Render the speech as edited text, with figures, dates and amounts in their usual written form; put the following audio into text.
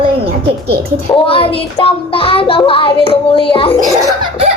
อะไรอย่างเงี้ยเก๋ๆที่เท่ โอ้อันนี้จำได้สะพายไปโรงเรียน